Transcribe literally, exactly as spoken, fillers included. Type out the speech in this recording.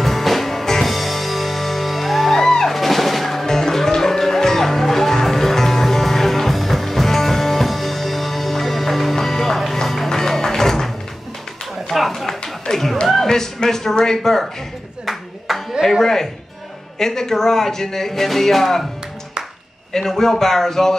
Thank you. Mister Mister Ray Burke. Hey Ray, in the garage, in the in the uh, in the wheelbarrows, all the